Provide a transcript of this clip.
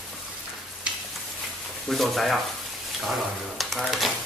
味道咋样？刚刚的。哎。